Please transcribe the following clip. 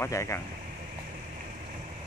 Quá trời cần.